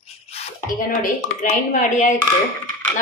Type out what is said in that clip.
ಈಗ ನೋಡಿ, ಗ್ರೈಂಡ್ ಮಾಡಿ ಆಯಿತು.